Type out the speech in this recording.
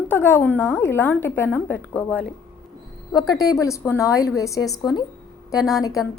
ఉన్న ఇలాంటి పెనం పెట్టుకోవాలి. 1 table spoon oil వేసేసుకొని పెనానికంతా.